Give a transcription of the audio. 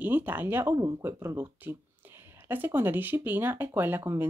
In Italia ovunque prodotti. La seconda disciplina è quella convenzionale.